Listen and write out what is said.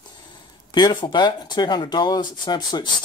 Beautiful bat, $200. It's an absolute